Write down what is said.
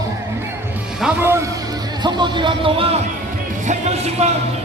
남은 선거 기간 동안 세 편씩만.